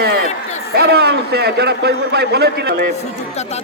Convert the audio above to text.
এবং সে যেটা তৈবুর ভাই বলেছিলেন। সুযোগটা।